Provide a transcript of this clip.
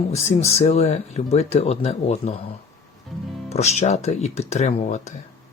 Усім сили любити одне одного, прощати і підтримувати.